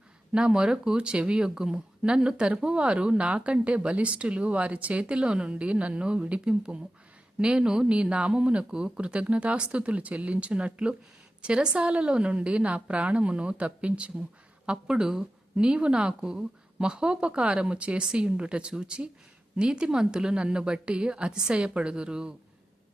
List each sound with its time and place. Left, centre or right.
0.3 s speech: centre